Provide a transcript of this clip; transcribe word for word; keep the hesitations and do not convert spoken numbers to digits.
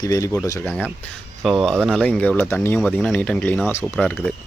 வேலி போட்டு வச்சுருக்காங்க. ஸோ அதனால் இங்கே உள்ள தண்ணியும் பார்த்திங்கன்னா நீட் அண்ட் க்ளீனாக சூப்பராக இருக்குது.